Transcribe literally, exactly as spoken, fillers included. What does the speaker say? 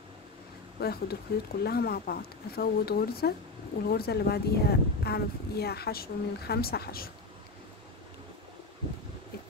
واخد الخيوط كلها مع بعض، أفوت غرزة والغرزة اللي بعديها اعمل فوقيها حشو من خمسة حشو.